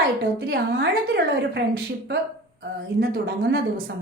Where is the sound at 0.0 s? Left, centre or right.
Right.